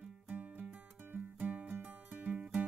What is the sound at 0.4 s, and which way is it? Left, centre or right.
Music, right.